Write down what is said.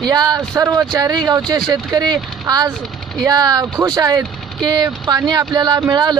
या सर्व चारही गावचे शेतकरी आज या खुश आहेत की पाणी आपल्याला मिळालं.